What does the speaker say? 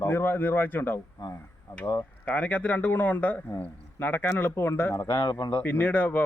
നീർവാഴ്ച ഉണ്ടാവും. അപ്പോൾ കാനക്കകത്ത് രണ്ട് ഗുണമുണ്ട്, നടക്കാൻ എളുപ്പമുണ്ട്, നടക്കാൻ എളുപ്പമുണ്ട്. പിന്നീട്.